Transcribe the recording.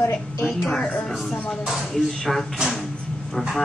Go to Acre or some other place. Use sharp turns or